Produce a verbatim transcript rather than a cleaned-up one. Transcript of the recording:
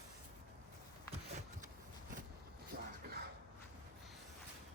Так.